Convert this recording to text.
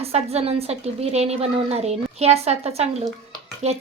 7 जणांसाठी बिर्याणी बनवणार आहे. हे असं आता चांगलं. या.